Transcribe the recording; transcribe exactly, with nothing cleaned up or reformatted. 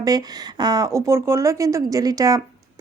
উপর করলেও কিন্তু জেলিটা।